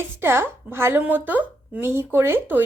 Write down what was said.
পেস্টটা ভালো মতো মিহি করে তৈরি।